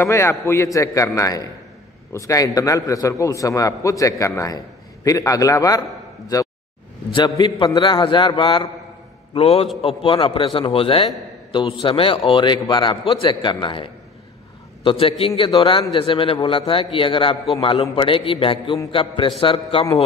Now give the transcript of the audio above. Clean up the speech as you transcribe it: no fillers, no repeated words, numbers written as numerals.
समय आपको ये चेक करना है, उसका इंटरनल प्रेशर को उस समय आपको चेक करना है। फिर अगला बार जब भी 15,000 बार close open operation हो जाए तो उस समय और एक बार आपको चेक करना है। तो चेकिंग के दौरान जैसे मैंने बोला था कि अगर आपको मालूम पड़े कि वैक्यूम का प्रेशर कम हो